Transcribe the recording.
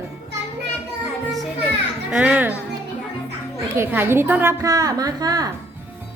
ค่ะหนูชื่อเด็กหญิง อ่า โอเคค่ะ ยินดีต้อนรับค่ะ มาค่ะ